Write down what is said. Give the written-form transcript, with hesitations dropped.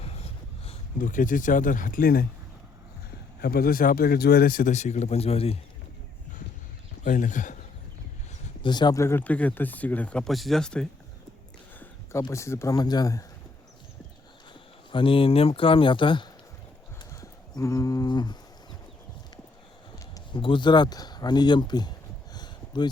धुक्याची चादर हटली नाही. ह्या पण जशी आपल्याकडे ज्वारी असते तशी इकडे पण ज्वारी आहे. पाहिलं का? जसे आपल्याकडे पीक आहे तशीच इकडे कपाशी जास्त आहे, कपाशीचं प्रमाण जास्त आहे. आणि नेमकं आम्ही आता गुजरात आणि MP.